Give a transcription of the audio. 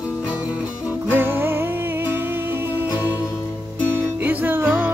Great is the Lord.